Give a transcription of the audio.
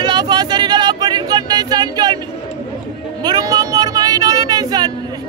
L'enfant chéri de la Petite Côte ndeysaan, njool mi mbërum Mamor maa ngi noonu ndeysaan.